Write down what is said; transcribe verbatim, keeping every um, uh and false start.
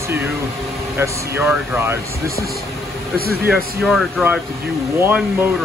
Two S C R drives. This is this is the S C R drive to do one motor.